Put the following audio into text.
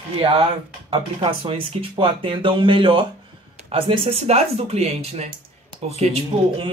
Criar aplicações que, tipo, atendam melhor as necessidades do cliente, né? Porque, tipo,